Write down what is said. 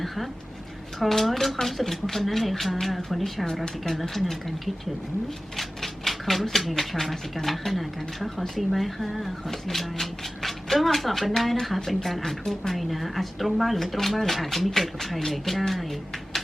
นะคะ ขอดูความรู้สึกของคนคนนั้นหน่อยค่ะ คนที่ชาวราศีกันย์ลัคนากันย์คิดถึง เขารู้สึกยังไงกับชาวราศีกันย์ลัคนากันย์คะขอสี่ใบค่ะ ขอสี่ใบ เรื่องราวสลับกันได้นะคะ เป็นการอ่านทั่วไปนะ อาจจะตรงบ้างหรือไม่ตรงบ้างหรืออาจจะไม่เกิดกับใครเลยก็ได้